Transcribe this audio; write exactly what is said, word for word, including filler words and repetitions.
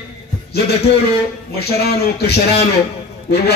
زه د ټولو مشرانو کشرانو.